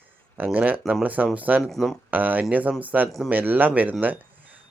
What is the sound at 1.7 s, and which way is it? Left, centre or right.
Speech, centre.